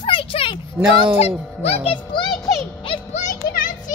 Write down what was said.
Train. No, no. Look, it's blinking. It's blinking. I see.